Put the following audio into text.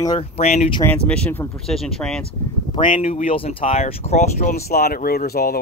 Brand new transmission from Precision Trans, brand new wheels and tires, cross-drilled and slotted rotors all the